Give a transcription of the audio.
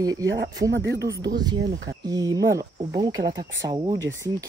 E ela fuma desde os 12 anos, cara. E, mano, o bom é que ela tá com saúde, assim, que